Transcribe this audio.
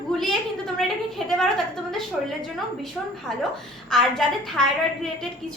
গুলিয়ে কিন্তু তোমরা এটাকে খেতে পারো, তাতে তোমাদের শরীরের জন্য ভীষণ ভালো। আর যাদের থাইরয়েড রিলেটেড কিছু